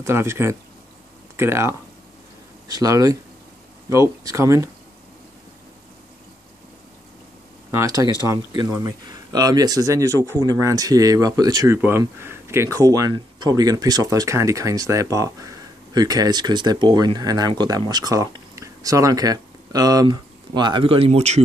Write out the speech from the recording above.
I don't know if he's going to get it out. Slowly. Oh, it's coming. No, it's taking its time, annoying me. Yeah, so Xenia's all crawling around here where I put the tube worm. Getting caught and probably going to piss off those candy canes there, but who cares, because they're boring and they haven't got that much colour. So I don't care. Right, have we got any more tube